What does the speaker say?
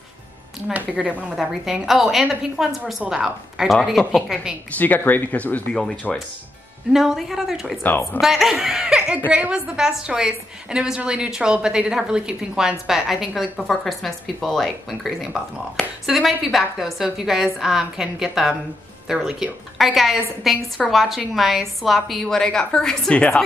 And I figured it went with everything. Oh, and the pink ones were sold out. I tried to get pink, I think. So you got gray because it was the only choice. No, they had other choices. Oh. But gray was the best choice, and it was really neutral, but they did have really cute pink ones. But I think like before Christmas, people like went crazy and bought them all. So they might be back though. So if you guys can get them, they're really cute. All right, guys, thanks for watching my sloppy what I got for Christmas. Yeah.